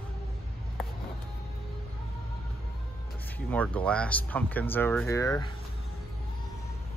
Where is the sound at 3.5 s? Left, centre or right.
Centre.